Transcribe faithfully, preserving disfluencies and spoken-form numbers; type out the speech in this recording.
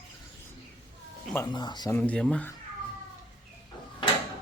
మన સાનંદિયામાં.